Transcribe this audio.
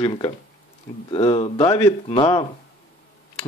Давит на